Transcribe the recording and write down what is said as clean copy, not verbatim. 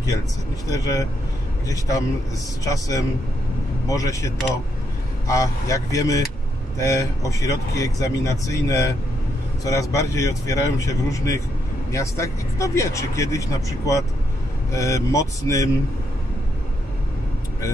Kielce. Myślę, że gdzieś tam z czasem może się to, a jak wiemy, te ośrodki egzaminacyjne coraz bardziej otwierają się w różnych miastach i kto wie, czy kiedyś na przykład mocnym